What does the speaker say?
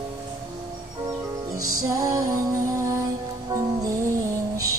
Na sana'y hindi na.